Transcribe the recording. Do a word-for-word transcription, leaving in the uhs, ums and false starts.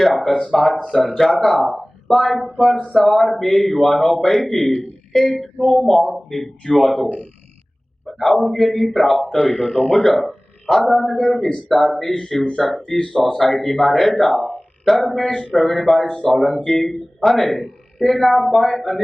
અકસ્માત સર્જાતા બાઇક પર સવાર બે યુવાનો પૈકી એકનું મોત નીપજ્યું હતું. બનાવ અંગેની પ્રાપ્ત વિગતો મુજબ, હાદાનગર વિસ્તારની શિવશક્તિ સોસાયટીમાં રહેતા ધર્મેશ પ્રવીણભાઈ સોલંકી અને તેના ભાઈ.